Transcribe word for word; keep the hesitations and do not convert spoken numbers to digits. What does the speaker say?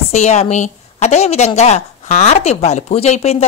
దర్శయామి. అదేవిధంగా హారతి ఇవ్వాలి. పూజ అయిపోయిన.